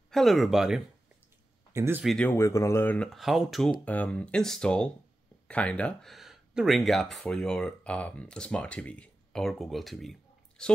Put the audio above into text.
Hello everybody. In this video we're gonna learn how to install, kinda, the Ring app for your smart TV or Google TV. So